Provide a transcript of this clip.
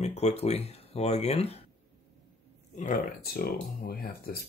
Let me quickly log in. Alright, so we have this